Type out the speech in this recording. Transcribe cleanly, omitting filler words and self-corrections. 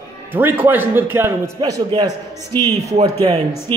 Three Questions with Kevin with special guest Steve Fortgang.